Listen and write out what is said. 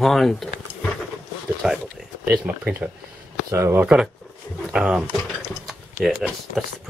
Behind the table there, there's my printer. So I've got a, yeah, that's the